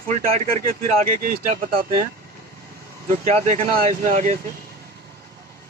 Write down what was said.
Full tight करके फिर आगे के स्टेप बताते हैं जो क्या देखना है इसमें आगे से।